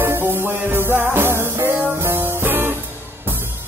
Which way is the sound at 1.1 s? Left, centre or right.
Right.